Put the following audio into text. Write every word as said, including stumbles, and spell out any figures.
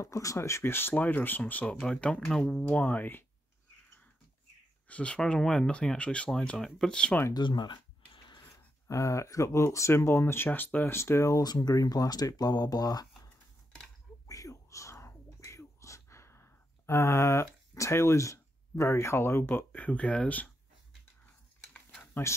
It looks like there should be a slider of some sort, but I don't know why. Because as far as I'm aware, nothing actually slides on it. But it's fine, it doesn't matter. Uh, it's got the little symbol on the chest there still, some green plastic, blah, blah, blah. Wheels, wheels. Uh, tail is very hollow, but who cares? Nice.